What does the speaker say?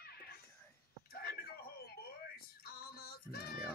Time to go home, boys. There we go.